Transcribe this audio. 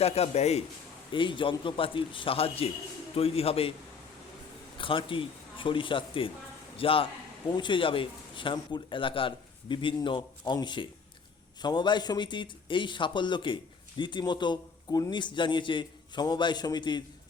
টাকা ব্যয়ে এই যন্ত্রপাতির সাহায্যে তৈরি হবে খাঁটি সরিষার তেল, যা পৌঁছে যাবে শ্যামপুর এলাকার বিভিন্ন অংশে। সমবায় সমিতির এই সাফল্যকে রীতিমতো কুর্নিশ জানিয়েছে সমবায় সমিতির।